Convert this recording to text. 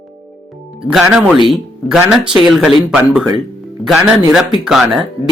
கணமொழி, கணச் செயல்களின் பண்புகள், கன நிரப்பிக்கான.